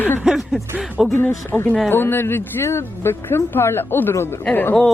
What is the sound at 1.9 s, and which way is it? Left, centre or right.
Speech, left.